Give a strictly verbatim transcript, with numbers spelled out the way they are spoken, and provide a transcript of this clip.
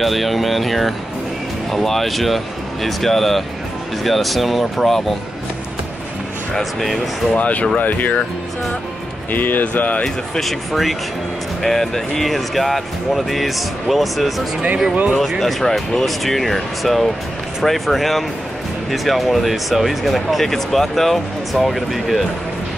Got a young man here, Elijah. He's got a he's got a similar problem as me. This is Elijah right here. What's up? He is uh, he's a fishing freak, and he has got one of these Willises. He named it Willis Junior Willis That's right, Willis Junior So pray for him. He's got one of these, so he's gonna kick its butt though. It's all gonna be good.